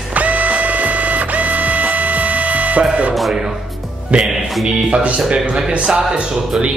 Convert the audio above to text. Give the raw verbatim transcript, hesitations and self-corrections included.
Questo è il rumorino. Bene, quindi fateci sapere cosa ne pensate sotto link.